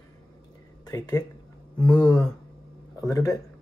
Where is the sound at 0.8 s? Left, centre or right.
Centre.